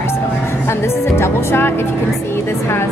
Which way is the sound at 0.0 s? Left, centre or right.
Left.